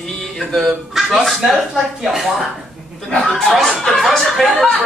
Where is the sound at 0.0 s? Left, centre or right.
Centre.